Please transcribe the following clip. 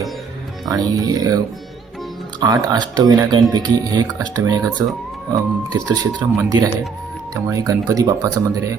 आणि 8 अष्टविनायकांपैकी हे एक अष्टविनायकाचं तीर्थक्षेत्र मंदिर आहे. त्यामुळे गणपती बाप्पाचं मंदिर आहे.